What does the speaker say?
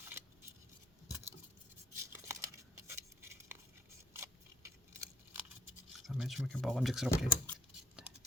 그다음에 좀 이렇게 먹음직스럽게.